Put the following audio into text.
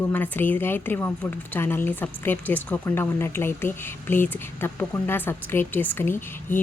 మన Shri Gayatri home food ఛానల్ని subscribe చేసుకోకుండా ఉన్నట్లయితే ప్లీజ్ తప్పకుండా సబ్స్క్రైబ్ చేసుకుని ఈ